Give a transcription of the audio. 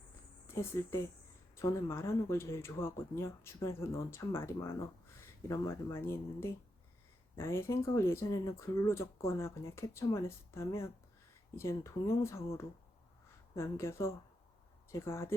했을 때 저는 말하는 걸 제일 좋아하거든요. 주변에서 넌 참 말이 많어 이런 말을 많이 했는데, 나의 생각을 예전에는 글로 적거나 그냥 캡처만 했었다면 이제는 동영상으로 남겨서 제가 아들